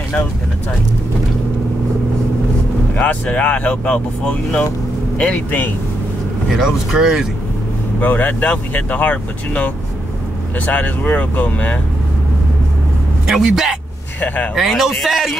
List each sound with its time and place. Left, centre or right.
3.0 s speech: centre
6.5 s speech: centre
8.0 s speech: left
10.7 s speech: left
13.3 s speech: centre
14.2 s speech: left
14.5 s speech: centre